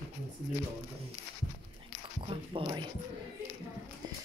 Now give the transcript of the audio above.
Ecco qua poi.